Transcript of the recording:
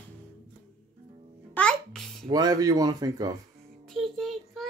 Bikes? Whatever you want to think of.